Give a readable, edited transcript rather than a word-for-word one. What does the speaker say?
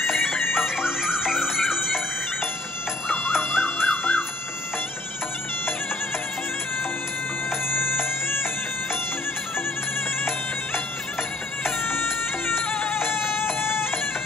(no speech)